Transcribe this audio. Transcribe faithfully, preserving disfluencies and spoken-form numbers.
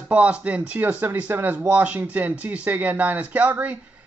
Boston, T O seventy-seven has Washington, T Sagan nine has Calgary.